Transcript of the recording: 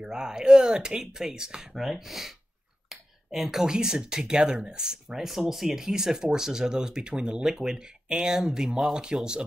Your eye. Tape face, right? And cohesive togetherness, right? So we'll see adhesive forces are those between the liquid and the molecules.